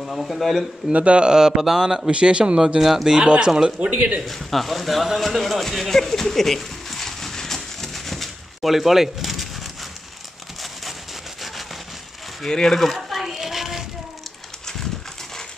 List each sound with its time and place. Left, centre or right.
0.0 s speech: centre
0.9 s speech: right; by 2.0 s centre
2.0 s speech: right
2.8 s speech: centre
3.1 s speech: right
3.8 s speech: right
4.3 s speech: centre
12.4 s children playing: centre